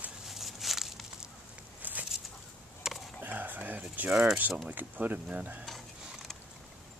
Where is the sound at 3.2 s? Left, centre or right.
Right.